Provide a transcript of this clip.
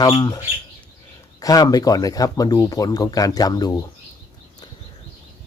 ำข้ามไปก่อนนะครับ มาดูผลของการทำดู